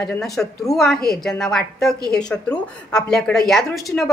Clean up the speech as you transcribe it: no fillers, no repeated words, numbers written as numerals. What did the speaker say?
ज्यांना शत्रू आहे, ज्यांना वाटतं की हे शत्रू आपल्याकडं या दृष्टीनं.